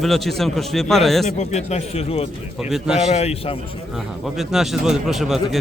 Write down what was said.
Wylocicą kosztuje? Para jest? Po 15 zł. Po 15. Para i samczyk. Aha, po 15 zł, proszę bardzo. Takie.